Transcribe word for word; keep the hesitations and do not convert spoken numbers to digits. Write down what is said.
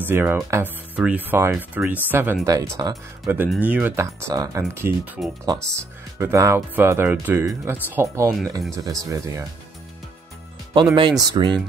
zero F three five three seven data with the new adapter and KeyTool Plus. Without further ado, let's hop on into this video. On the main screen,